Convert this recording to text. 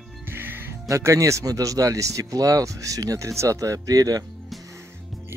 Наконец мы дождались тепла. Сегодня 30 апреля.